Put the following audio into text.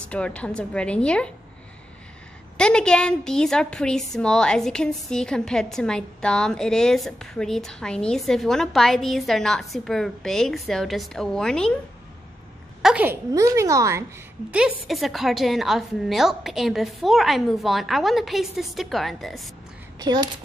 Store tons of bread in here. Then again, these are pretty small. As you can see, compared to my thumb, it is pretty tiny. So if you want to buy these, they're not super big, so just a warning. Okay, moving on. This is a carton of milk, and before I move on, I want to paste a sticker on this. Okay, let's